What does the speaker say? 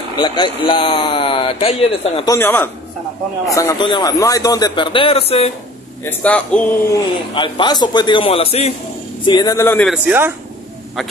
La calle de San Antonio Abad. San Antonio Abad. San Antonio Abad. No hay donde perderse. Está al paso, pues, digámoslo así. Si vienen de la universidad.